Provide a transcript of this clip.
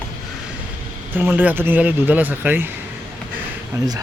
तर मंडळी, आता निघाले दुधाला सकाळी आणि.